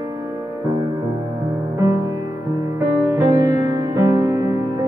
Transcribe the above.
(no speech)